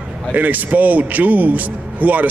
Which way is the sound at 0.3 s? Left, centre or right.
Right.